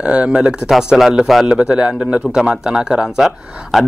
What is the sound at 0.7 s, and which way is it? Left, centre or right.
Speech, centre.